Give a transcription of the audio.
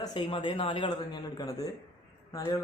Same അതേ 4 colour തന്നെയാണ് എടുക്കണത്. 4 കളർ.